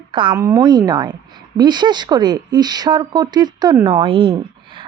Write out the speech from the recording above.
কাম্যই নয়, বিশেষ করে ঈশ্বরকোটির তো নয়ই।